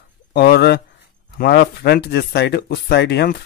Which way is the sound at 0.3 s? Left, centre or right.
Left.